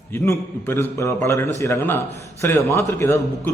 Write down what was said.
இன்னும் பலர் என்ன செய்கிறாங்கன்னா, சரி அதை மாத்திரைக்கு ஏதாவது புக்கு.